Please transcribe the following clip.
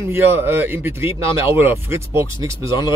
Hier in Betriebnahme auch wieder Fritzbox, nichts Besonderes.